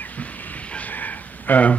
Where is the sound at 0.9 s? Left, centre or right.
Left.